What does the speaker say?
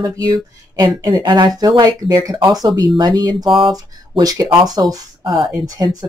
of you. And I feel like there could also be money involved, which could also intensify.